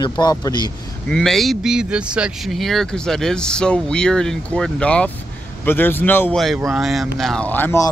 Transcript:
Your property. Maybe this section here, because that is so weird and cordoned off, but there's no way where I am now. I'm off.